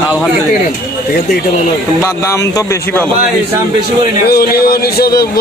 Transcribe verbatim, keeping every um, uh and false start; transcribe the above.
আলহামদুলিল্লাহ। বা দাম তো বেশি ভালো। দাম বেশি করে। উনি হিসাবে।